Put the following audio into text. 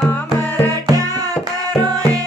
नाम रटा करो।